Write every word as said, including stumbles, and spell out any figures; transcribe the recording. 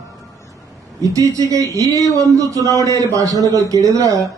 ಇತ್ತೀಚೆಗೆ ಈ ಒಂದು ಚುನಾವಣೆಯಲ್ಲಿ ಭಾಷಣಗಳು ಕೇಳಿದ್ರೆ.